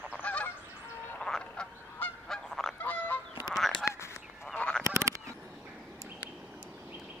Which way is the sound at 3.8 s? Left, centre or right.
Left.